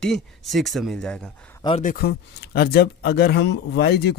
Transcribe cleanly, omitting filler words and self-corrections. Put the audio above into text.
86 मिल जाएगा। और देखो, और जब अगर हम y